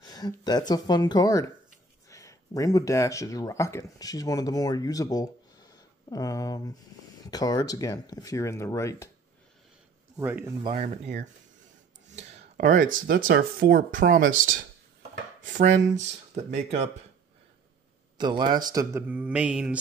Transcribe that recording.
That's a fun card. Rainbow Dash is rocking. She's one of the more usable cards, again, if you're in the right environment here. All right, so that's our four promised friends that make up the last of the main